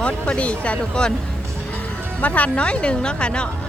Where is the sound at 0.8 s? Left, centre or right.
Centre.